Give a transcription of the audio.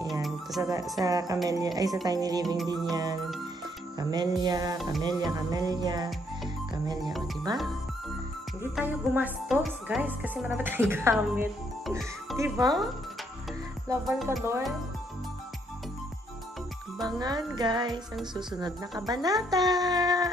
Ayan. Ito sa Camellia, ay sa Tiny Living din yan. Camellia, Camellia, Camellia, Camellia. O, diba? Hindi tayo gumastos, guys, kasi marami tayong gamit. Diba? Laban ka, Lord. Abangan, guys, ang susunod na kabanata.